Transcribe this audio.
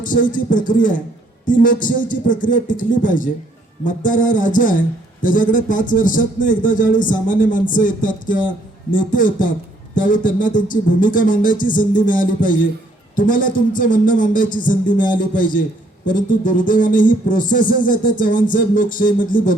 लोकशाहीची प्रक्रिया आहे, ती लोकशाहीची प्रक्रिया टिकली पाहिजे. मतदार हा राजा आहे, त्याच्याकडे 5 वर्षातनं एकदा ज्यावेळी सामान्य माणसं येतात किंवा नेते येतात, त्यावेळी त्यांना त्यांची भूमिका मांडायची संधी मिळाली पाहिजे, तुम्हाला तुमचं म्हणणं मांडायची संधी मिळाली पाहिजे. परंतु दुर्दैवाने ही प्रोसेसच आता चव्हाणसाहेब लोकशाहीमधली बंद.